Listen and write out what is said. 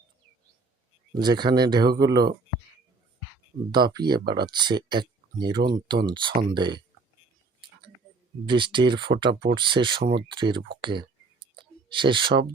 যেখানে ঢেউগুলো দাপিয়ে বেড়াচ্ছে এক নিরন্তর ছন্দে। বৃষ্টির ফোঁটা পড়ছে সমুদ্রের বুকে, সে সব।